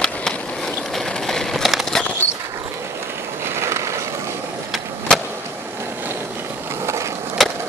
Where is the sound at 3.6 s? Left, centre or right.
Right.